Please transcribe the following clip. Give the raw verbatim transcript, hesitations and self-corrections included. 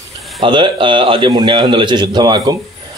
അത് ആദ്യം പുണ്യാഹം തെളിച്ച് ശുദ്ധമാക്കും.